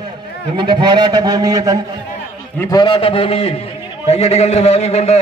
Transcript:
ഇന്നിന്റെ പോരാട്ട ഭൂമിയെ ഈ പോരാട്ട ഭൂമിയിൽ കയ്യടികളിൽ വാങ്ങിക്കൊണ്ട്.